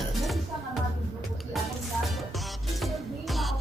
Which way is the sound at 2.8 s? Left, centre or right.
Centre.